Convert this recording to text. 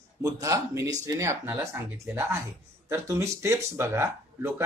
मुद्दा मिनिस्ट्रीने आपणाला सांगितलेला आहे. तर तुम्ही स्टेप्स बघा. लोकांना.